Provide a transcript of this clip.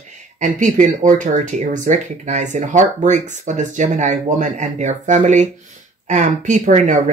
And people in authority is recognizing heartbreaks for this Gemini woman and their family. People are now.